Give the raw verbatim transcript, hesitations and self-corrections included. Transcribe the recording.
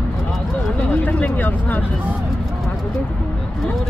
확장된 게 없어가지고.